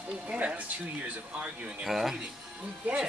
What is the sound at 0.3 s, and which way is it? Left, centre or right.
Speech, right.